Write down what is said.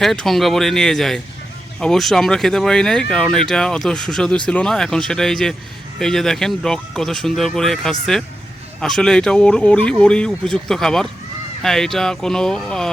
ঠোঙ্গা ভরে নিয়ে যায়। অবশ্য আমরা খেতে পারি নাই, কারণ এটা অত সুস্বাদু ছিল না। এখন সেটা এই যে দেখেন ডগ কত সুন্দর করে খাচ্ছে। আসলে এটা ওরই উপযুক্ত খাবার। হ্যাঁ, এটা কোনো।